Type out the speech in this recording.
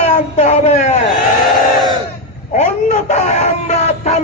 আনতে হবে, অন্যথায় আমরা।